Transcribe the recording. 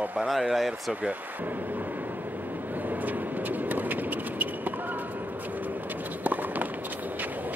Banale la Herzog.